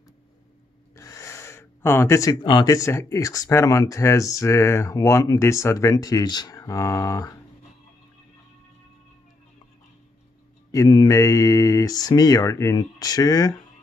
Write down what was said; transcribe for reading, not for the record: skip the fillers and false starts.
This experiment has one disadvantage. It may smear into